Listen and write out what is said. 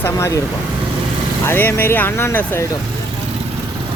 சமாதி இருக்கும். அதேமாரி அண்ணாண்ட சைடும்.